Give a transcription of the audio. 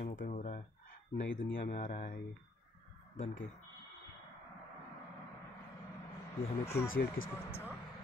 Open हो रहा है, नई दुनिया में आ रहा है ये बन के। ये हमें थिंगशील्ड किसको।